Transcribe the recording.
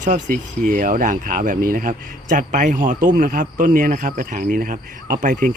ชอบสีเขียวด่างขาวแบบนี้นะครับ จัดไปห่อตุ้มนะครับ ต้นนี้นะครับกระถางนี้นะครับ เอาไปเพียง